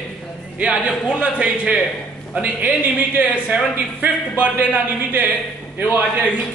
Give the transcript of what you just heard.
એ આજે પૂર્ણ થઈ છે અને એ નિમિત્તે 75th બર્થડેના નિમિત્તે એઓ આજે અહીં.